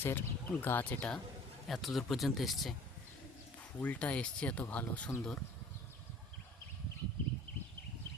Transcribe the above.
গাছ এটা এত দূর পর্যন্ত এসছে, ফুলটা এসছে এত ভালো সুন্দর।